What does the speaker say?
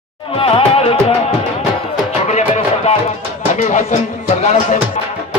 शुक्रिया मेरे सरदार अमीर हसन सरगाना साहब।